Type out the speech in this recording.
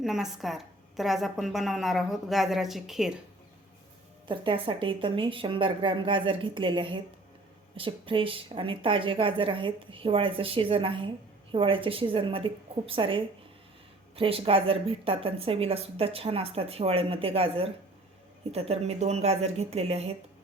नमस्कार. तर आज आपण बनवणार आहोत गाजराची खीर. तर त्यासाठी इथं मी 100 ग्रॅम गाजर घेतलेले आहेत. असे फ्रेश आणि ताजे गाजर आहेत. हिवाळ्याचं सीझन आहे. हिवाळ्याच्या सीझनमध्ये खूप सारे फ्रेश गाजर भेटतात आणि चवीलासुद्धा छान असतात हिवाळ्यामध्ये गाजर. इथं तर मी 2 गाजर घेतलेले आहेत.